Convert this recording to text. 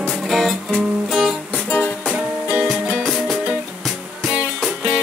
(no speech)